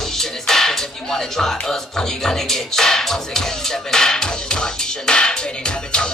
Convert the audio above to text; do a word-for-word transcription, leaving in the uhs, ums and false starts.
You should have, cause if you wanna try us, you're gonna get checked. Once again, stepping in, I just thought you should know. Fading habits on the